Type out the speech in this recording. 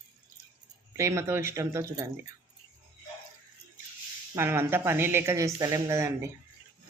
ప్రేమతో ఇష్టంతో చూడండి. మనం అంతా పని లేక చేస్తలేం కదండి.